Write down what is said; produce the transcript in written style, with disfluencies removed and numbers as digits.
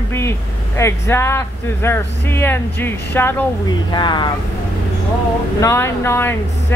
Be exact is our CNG shuttle we have. 996.